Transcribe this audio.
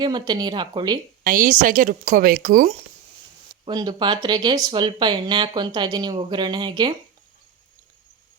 ಮತ್ತು ನೀರು ಹಾಕ್ಕೊಳ್ಳಿ. ನೈಸಾಗೆ ರುಬ್ಕೋಬೇಕು. ಒಂದು ಪಾತ್ರೆಗೆ ಸ್ವಲ್ಪ ಎಣ್ಣೆ ಹಾಕ್ಕೊತಾ ಇದ್ದೀನಿ ಒಗ್ಗರಣೆಗೆ.